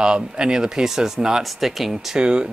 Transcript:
any of the pieces not sticking to